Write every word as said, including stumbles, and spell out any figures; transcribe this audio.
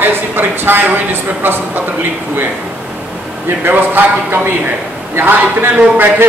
ऐसी परीक्षाएं हुई जिसमें प्रश्न पत्र लीक हुए हैं। ये व्यवस्था की कमी है। यहाँ इतने लोग बैठे।